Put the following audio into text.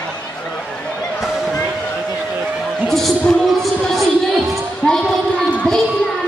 Het is de promotieklasse jeugd. Wij kijken naar de B-finale.